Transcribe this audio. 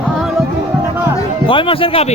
কয় মাসের গাভীন?